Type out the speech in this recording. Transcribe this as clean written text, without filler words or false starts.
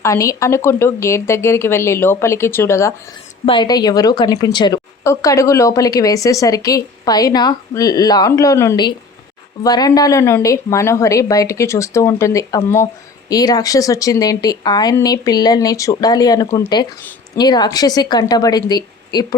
అని అనుకుంటూ గేట్ దగ్గరికి వెళ్ళి లోపలికి చూడగా బయట ఎవరూ కనిపించరు. ఒక్కడుగు లోపలికి వేసేసరికి పైన లాన్లో నుండి వరండాలో నుండి మనోహరి బయటికి చూస్తూ ఉంటుంది. అమ్మో, ఈ రాక్షసి వచ్చిందేంటి? ఆయన్ని పిల్లల్ని చూడాలి అనుకుంటే ఈ రాక్షసి కంటబడింది. ఇప్పుడు.